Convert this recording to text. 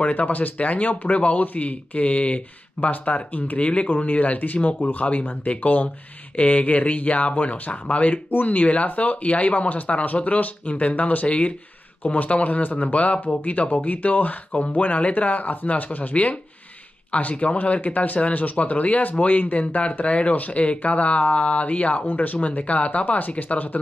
Por etapas este año, prueba UCI que va a estar increíble, con un nivel altísimo, Kuljavi, Mantecón, Guerrilla, bueno, o sea, va a haber un nivelazo y ahí vamos a estar nosotros intentando seguir como estamos haciendo esta temporada, poquito a poquito, con buena letra, haciendo las cosas bien. Así que vamos a ver qué tal se dan esos 4 días. Voy a intentar traeros cada día un resumen de cada etapa, así que estaros atentos.